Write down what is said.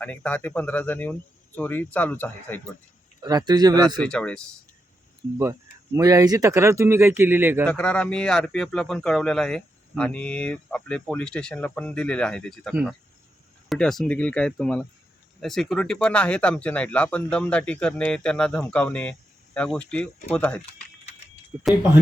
आणि एक 10 ते 15 जण येऊन चोरी चालूच आहे साईटवरती. रात्रीच्या वेळेस? रात्रीच्या वेळेस. बर, मग याची तक्रार तुम्ही काही केलेली आहे का? तक्रार आम्ही RPF ला पण कळवलेला आहे आणि आपले पोलीस स्टेशनला पण दिलेले आहे त्याची तक्रार. असून देखील काय तुम्हाला? सिक्युरिटी पण आहेत आमच्या नाईटला, पण दमदाटी करणे, त्यांना धमकावणे या गोष्टी होत आहेत.